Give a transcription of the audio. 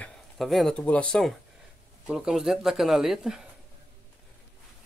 Tá vendo a tubulação? Colocamos dentro da canaleta.